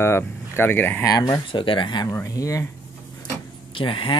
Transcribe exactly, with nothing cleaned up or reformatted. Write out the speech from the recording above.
Uh, gotta get a hammer, so I got a hammer right here. Get a hammer.